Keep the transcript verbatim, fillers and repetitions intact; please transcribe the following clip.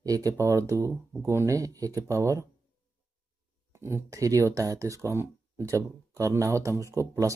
ए के पावर दो गुने ए के पावर थ्री होता है। तो इसको हम जब करना हो तो हम उसको प्लस।